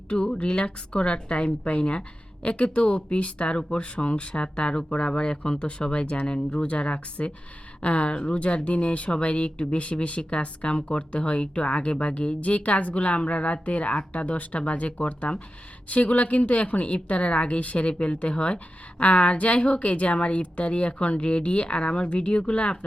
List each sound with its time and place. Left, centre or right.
0.1 s a woman's voice: centre